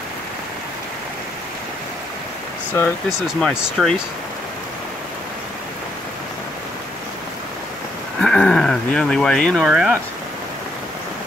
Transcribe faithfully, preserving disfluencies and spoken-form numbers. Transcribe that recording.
So this is my street. The only way in or out.